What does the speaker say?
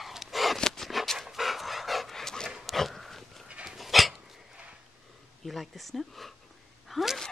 You like the snow? Huh?